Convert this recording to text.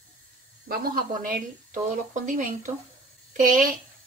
Vamos a poner todos los condimentos que